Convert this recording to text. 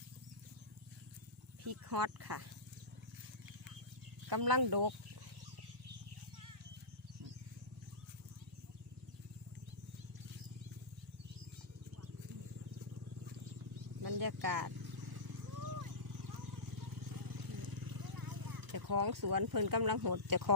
พริกฮอตค่ะ กำลังดก บรรยากาศ เจ้าของสวนเพิ่นกำลังหดเจ้าของ